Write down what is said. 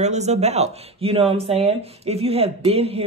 is about. You know what I'm saying? If you have been here